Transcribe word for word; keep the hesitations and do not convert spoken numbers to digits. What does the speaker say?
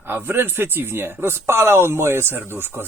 A wręcz przeciwnie, rozpala on moje serduszko.